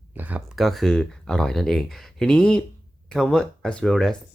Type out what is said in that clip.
นะครับ ก็คืออร่อยนั่นเอง ทีนี้คำว่า as well as.